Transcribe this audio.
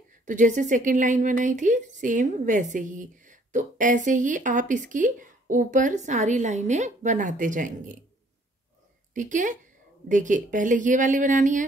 तो जैसे second line बनाई थी सेम वैसे ही, तो ऐसे ही आप इसकी ऊपर सारी लाइनें बनाते जाएंगे। ठीक है, देखिए पहले ये वाली बनानी है।